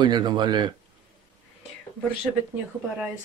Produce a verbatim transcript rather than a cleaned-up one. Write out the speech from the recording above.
Валли. Вӑрҫӑ пӗтнӗ хыпара.